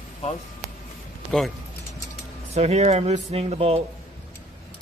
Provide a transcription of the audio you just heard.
Pause. Going. So here I'm loosening the bolt.